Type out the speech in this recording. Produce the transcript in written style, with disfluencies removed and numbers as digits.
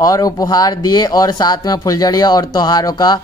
और उपहार दिए और साथ में फुलझड़िया और त्योहारों का।